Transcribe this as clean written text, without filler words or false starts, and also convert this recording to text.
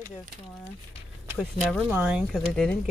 This one. Push never mind because it didn't.